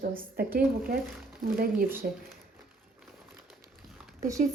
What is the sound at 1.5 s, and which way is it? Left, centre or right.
Speech, right.